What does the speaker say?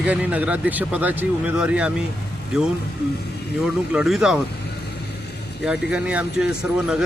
ठिकाणी नगराध्यक्षपदाची उमेदवारी आम्ही घेऊन निवडणूक लढवित आहोत. या ठिकाणी आमचे सर्व नगर.